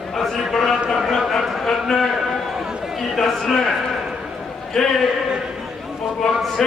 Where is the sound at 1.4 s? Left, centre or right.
Centre.